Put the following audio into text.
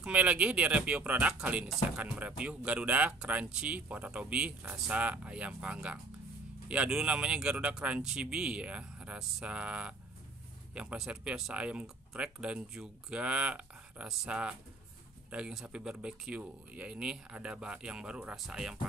Kembali lagi di review produk. Kali ini saya akan mereview Garuda Crunchy Potato Bee rasa ayam panggang. Ya, dulu namanya Garuda Crunchy Bee ya. Rasa yang paling rasa ayam geprek dan juga rasa daging sapi barbecue. Ya, ini ada yang baru rasa ayam panggang.